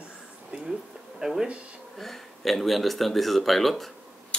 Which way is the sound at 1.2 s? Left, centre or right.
Centre.